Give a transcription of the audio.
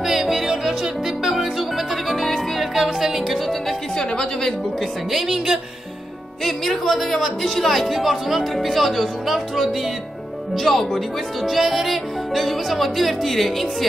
Vi ricordo di lasciare dei bei su commentare, condividere, iscrivervi al canale, sta il link sotto in descrizione, pagina Facebook e Sun Gaming. E mi raccomando, arriviamo a 10 like, vi porto un altro episodio su un altro gioco di questo genere dove ci possiamo divertire insieme.